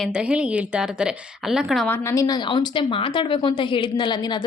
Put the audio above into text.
ಅಂತ ಹೇಳಿ ಹೇಳ್ತಾ ಇರ್ತಾರೆ. ಅಲ್ಲ ಕಣವ, ನಾನು ನಿನ್ನ ಅವನ ಜೊತೆ ಮಾತಾಡಬೇಕು ಅಂತ ಹೇಳಿದ್ನಲ್ಲ, ನೀನು.